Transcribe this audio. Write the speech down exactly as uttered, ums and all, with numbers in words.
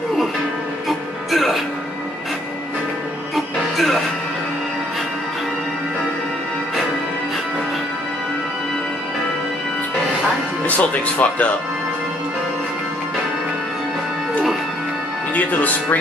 This whole thing's fucked up. You need to get to the spring.